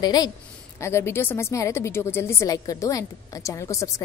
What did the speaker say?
Right. अगर video समझ में आ रहा है तो वीडियो को जल्दी से लाइक कर दो एंड चैनल को सब्सक्राइब।